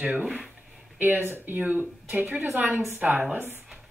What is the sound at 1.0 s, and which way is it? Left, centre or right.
Speech, right.